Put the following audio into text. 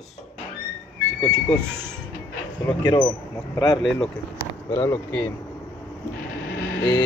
Chicos, solo quiero mostrarles lo que, ¿verdad? Lo que